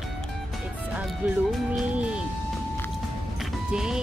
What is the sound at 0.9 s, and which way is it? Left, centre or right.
Music, centre.